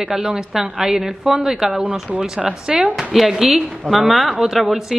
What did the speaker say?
Decathlon están ahí en el fondo y cada uno su bolsa de aseo. Y aquí, mamá, otra bolsita.